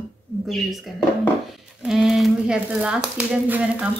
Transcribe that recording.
इनको यूज़ करने में। And we have the last serum, ये मैंने काम।